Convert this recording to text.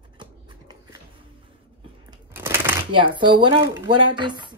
Yeah, so what I just